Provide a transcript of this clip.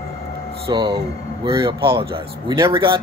So we apologize. We never got